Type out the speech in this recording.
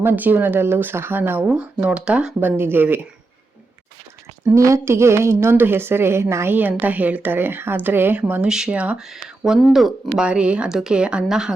ಜೀವನದಲ್ಲೂ ಸಹ ನಾವು ನೋಡ್ತಾ ಬಂದಿದ್ದೇವೆ. ನಿಯತ್ತಿಗೆ ಇನ್ನೊಂದು ಹೆಸರೇ ನಾಯಿ ಅಂತ ಹೇಳ್ತಾರೆ. ಆದರೆ ಮನುಷ್ಯ ಒಂದು ಬಾರಿ ಅದಕ್ಕೆ ಅನ್ನ.